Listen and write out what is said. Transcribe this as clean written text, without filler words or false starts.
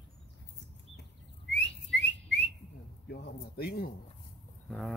Cho không là tiếng luôn. Đó.